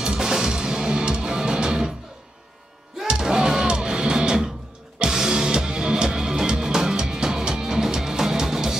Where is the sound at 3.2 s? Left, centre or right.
Centre.